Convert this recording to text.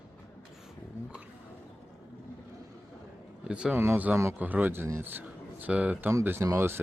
Фух. І це у нас замок Огродзініц. Це там, де знімали.